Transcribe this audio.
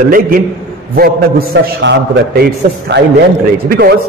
लेकिन वो अपना गुस्सा शांत रखते हैं। It's a silent rage because